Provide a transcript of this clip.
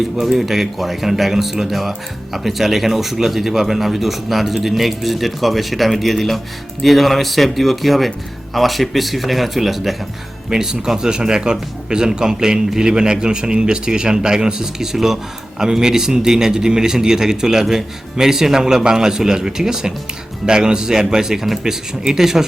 ওইভাবে এটাকে করা। এখানে ডায়াগনোসিসগুলো দেওয়া, আপনি চাইলে এখানে ওষুধগুলো দিতে পারবেন। আমি যদি ওষুধ না দিই, যদি next visit date কবে সেটা আমি দিয়ে দিলাম। দিয়ে যখন আমি সেভ দিব, কী হবে? আমার সেই প্রেসক্রিপশন এখানে চলে আসে। দেখেন, medicine consultation record, present complain, relevant examination, investigation, diagnosis কী ছিল। আমি মেডিসিন দিই না, যদি মেডিসিন দিয়ে থাকি চলে আসবে, মেডিসিনের নামগুলো বাংলায় চলে আসবে, ঠিক আছে? ডায়াগনোসিস, অ্যাডভাইস, এখানে প্রেসক্রিপশন, এটাই সরাসরি।